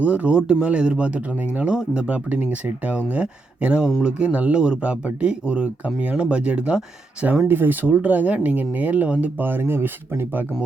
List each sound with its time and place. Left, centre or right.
0.0 s speech: right
7.4 s speech: right
9.0 s speech: right
9.4 s speech: right